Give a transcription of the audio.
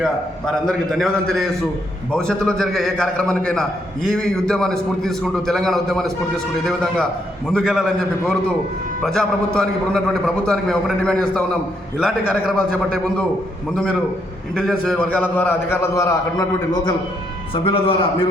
వారందరికీ ధన్యవాదాలు తెలియజేస్తూ, భవిష్యత్తులో జరిగే ఏ కార్యక్రమానికైనా ఈ ఉద్యమాన్ని స్ఫూర్తి తీసుకుంటూ, తెలంగాణ ఉద్యమాన్ని స్ఫూర్తి తీసుకుంటూ ఇదే విధంగా ముందుకెళ్లాలని చెప్పి కోరుతూ, ప్రజాప్రభుత్వానికి, ఇప్పుడున్నటువంటి ప్రభుత్వానికి మేము ఒకటే డిమాండ్ చేస్తూ ఉన్నాం. ఇలాంటి కార్యక్రమాలు చేపట్టే ముందు ముందు మీరు ఇంటెలిజెన్స్ వర్గాల ద్వారా, అధికారుల ద్వారా, అక్కడ ఉన్నటువంటి లోకల్ సభ్యుల ద్వారా మీరు.